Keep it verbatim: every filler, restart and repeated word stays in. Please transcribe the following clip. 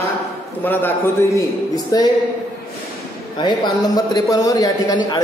तुम्हाला दाखवतोय मी, दिसतंय आहे पान नंबर त्रेपन्न वर या ठिकाणी.